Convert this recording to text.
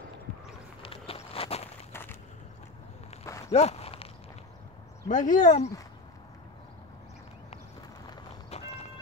Yeah. I'm right here.